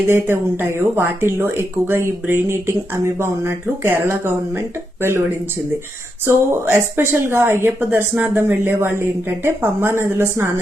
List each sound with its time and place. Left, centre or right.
0.1 s speech: right
6.2 s a woman's voice: right